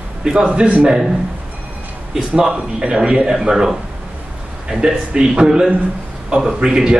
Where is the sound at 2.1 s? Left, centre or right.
Centre.